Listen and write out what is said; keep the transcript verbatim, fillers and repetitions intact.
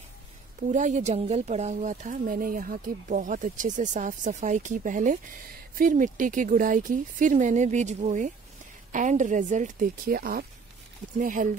पूरा ये जंगल पड़ा हुआ था, मैंने यहाँ की बहुत अच्छे से साफ सफाई की पहले, फिर मिट्टी की गुड़ाई की, फिर मैंने बीज बोए। एंड रिजल्ट देखिए आप, इतने हेल्दी।